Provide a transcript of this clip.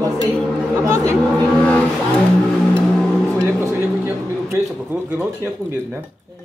Sonhei que eu tinha comido peixe, porque eu não tinha comido, né?